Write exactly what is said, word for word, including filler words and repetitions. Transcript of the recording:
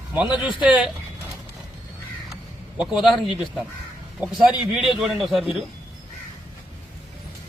మొన్న చూస్తే ఒక ఉదాహరణ చూపిస్తాను. ఒకసారి ఈ వీడియో చూడండి ఒకసారి మీరు.